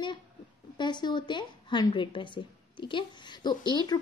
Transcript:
पैसे होते हैं? 100 पैसे, ठीक है। तो 8।